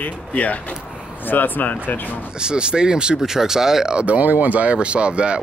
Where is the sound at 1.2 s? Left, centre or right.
Left.